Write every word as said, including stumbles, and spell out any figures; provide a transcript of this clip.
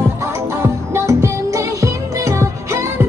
너 때문에 힘들어.